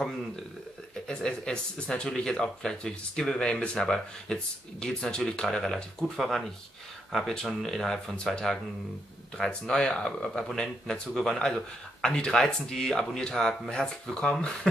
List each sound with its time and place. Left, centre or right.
1.0 s speech: centre